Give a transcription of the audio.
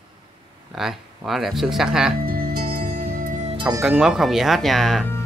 Đây, quá đẹp xuất sắc ha. Không cân mớp không gì hết nha.